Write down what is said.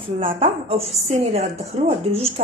في اللاطه او في الصينية اللي غتدخلوها، ديروا جوج.